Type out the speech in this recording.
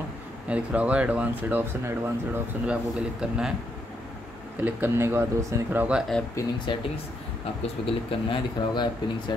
यहाँ दिख रहा होगा advanced option, advanced option पे आपको क्लिक करना है। क्लिक करने के बाद दोस्तों दिख रहा होगा app pinning settings, आपको इस पर क्लिक करना है। दिख रहा होगा ऐप पिनिंग।